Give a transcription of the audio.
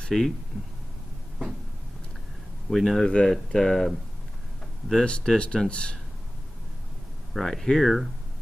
Feet. We know that this distance right here